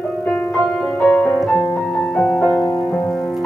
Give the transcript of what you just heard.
(no speech)